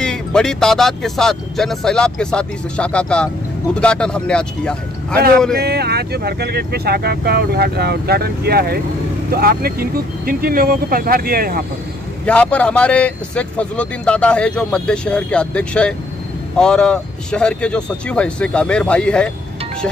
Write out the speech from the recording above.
बड़ी तादाद के साथ, जन सैलाब के साथ इस शाखा का उद्घाटन हमने आज किया है। सर, आपने आज जो भड़कल गेट पे शाखा का उद्घाटन किया है, तो आपने किन किन लोगों को पदभार दिया है यहाँ पर? यहाँ पर हमारे शेख फजलुद्दीन दादा है जो मध्य शहर के अध्यक्ष है और शहर के जो सचिव है शेख अमेर भाई है।